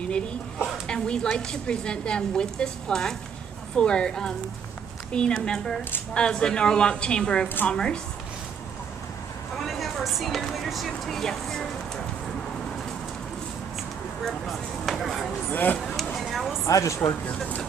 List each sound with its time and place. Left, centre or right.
0.7 s a woman's voice: centre
9.7 s speech: centre
14.2 s a sound: centre
15.5 s speech: left
16.0 s a sound: centre
16.6 s speech: left